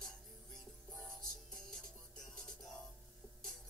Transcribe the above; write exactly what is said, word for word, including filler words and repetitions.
하늘 위 눈부신 태양보다 더.